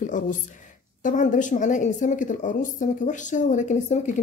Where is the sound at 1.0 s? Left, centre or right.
Left.